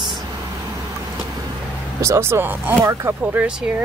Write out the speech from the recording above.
There's also more cup holders here.